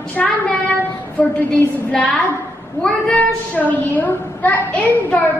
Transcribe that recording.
Channel. For today's vlog, we're gonna show you the indoor